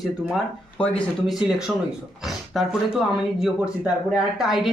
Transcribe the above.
তোমার হয়ে গেছে, তুমি সিলেকশন হইছো। তারপরে তো আমি জিও করছি, তারপরে আরেকটা।